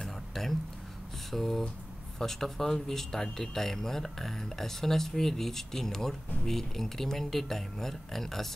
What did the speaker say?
Out time. So first of all, we start the timer, and as soon as we reach the node, we increment the timer and assign.